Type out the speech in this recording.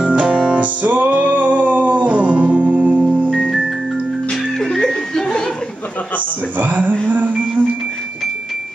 A soul survivor.